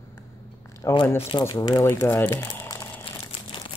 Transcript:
Oh, and this smells really good.